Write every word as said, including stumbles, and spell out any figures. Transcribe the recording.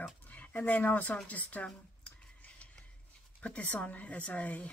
And then also I've just um, put this on as a